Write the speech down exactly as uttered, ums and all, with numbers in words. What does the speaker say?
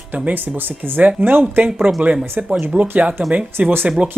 Também, se você quiser, não tem problema. Você pode bloquear também. Se você bloquear,